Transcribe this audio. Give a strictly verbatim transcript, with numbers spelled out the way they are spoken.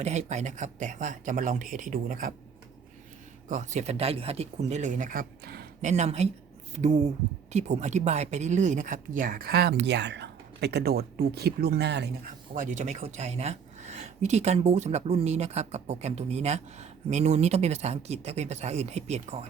ไม่ได้ให้ไปนะครับ แต่ว่าจะมาลอง test ให้ดูนะครับ ก็เสียบแฟลชไดรฟ์หรือฮาร์ดดิสก์คุณได้เลยนะครับ แนะนำให้ดูที่ผมอธิบายไปเรื่อยๆนะครับ อย่าข้ามอย่าไปกระโดดดูคลิปล่วงหน้าเลยนะครับ เพราะว่าเดี๋ยวจะไม่เข้าใจนะ วิธีการบูตสำหรับรุ่นนี้นะครับ กับโปรแกรมตัวนี้นะ เมนูนี้ต้องเป็นภาษาอังกฤษถ้าเป็นภาษาอื่นให้เปลี่ยนก่อน